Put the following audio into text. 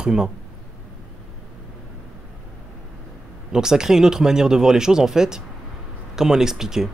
Humain. Donc ça crée une autre manière de voir les choses en fait. Comment l'expliquer?